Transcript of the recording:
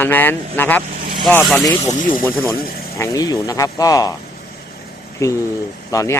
แมนนะครับ ก็ตอนนี้ผมอยู่บนถนนแห่งนี้อยู่นะครับ ก็ คือตอนนี้